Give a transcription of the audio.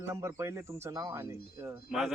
Number पहिले तुमचं नाव आणि माझं.